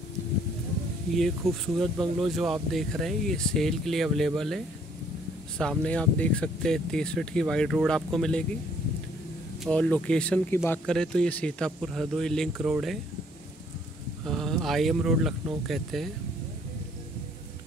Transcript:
ये खूबसूरत बंगलो जो आप देख रहे हैं ये सेल के लिए अवेलेबल है। सामने आप देख सकते हैं 30 फीट की वाइड रोड आपको मिलेगी। और लोकेशन की बात करें तो ये सीतापुर हरदोई लिंक रोड है, IM road Lucknow कहते हैं।